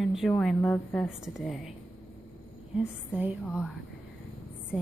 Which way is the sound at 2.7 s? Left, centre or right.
Centre.